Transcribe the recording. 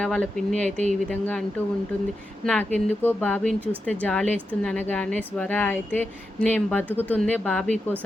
వాళ్ళ పిన్ని అయితే ఈ విధంగా అంటూ ఉంటుంది. నాకెందుకో బాబీని చూస్తే జాలేస్తుంది అనగానే స్వర అయితే నేను బతుకుతుందే బాబీ కోసం.